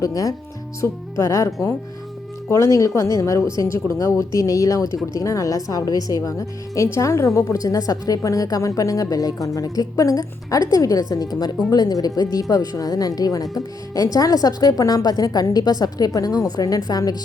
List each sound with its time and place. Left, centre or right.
0.0 s a woman's voice: left
6.8 s a woman's voice: left